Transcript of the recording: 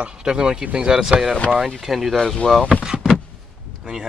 Definitely want to keep things out of sight, out of mind. You can do that as well. And then you